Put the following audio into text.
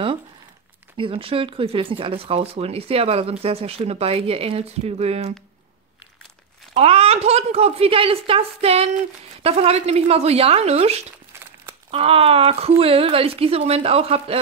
Hier so ein Schildkröte, ich will jetzt nicht alles rausholen. Ich sehe aber, da sind sehr, sehr schöne bei. Hier Engelsflügel. Oh, ein Totenkopf, wie geil ist das denn? Davon habe ich nämlich mal so ja nichts. Ah, cool, weil ich gieße im Moment auch, hab